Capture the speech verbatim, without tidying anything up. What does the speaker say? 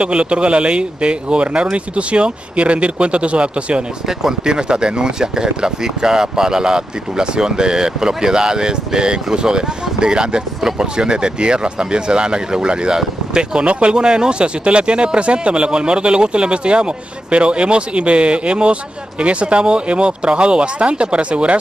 Que le otorga la ley de gobernar una institución y rendir cuentas de sus actuaciones. ¿Por qué continúan estas denuncias que se trafica para la titulación de propiedades, de incluso de, de grandes proporciones de tierras también se dan las irregularidades? Desconozco alguna denuncia, si usted la tiene, preséntamela, con el mayor de los gustos la investigamos, pero hemos, hemos, en eso estamos, hemos trabajado bastante para asegurar.